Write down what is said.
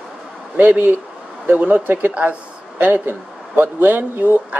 Maybe they will not take it as anything. But when you